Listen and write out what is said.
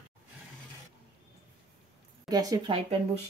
গ্যাসে fry pan বসিয়ে।